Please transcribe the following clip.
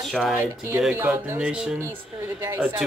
Tried to get across the nation to